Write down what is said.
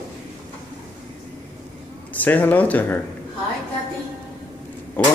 Say hello to her. Hi, Kathy. Well,